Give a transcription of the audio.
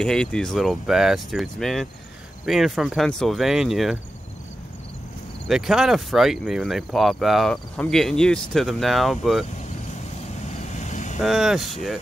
Hate these little bastards, man. Being from Pennsylvania, they kind of frighten me when they pop out. I'm getting used to them now, but shit.